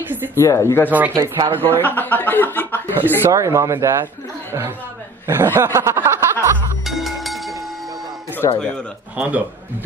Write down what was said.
Yeah, you guys want to play category? Sorry, Mom and Dad. Sorry, Toyota. Honda.